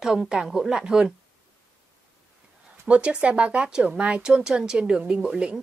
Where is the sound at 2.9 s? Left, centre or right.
Right.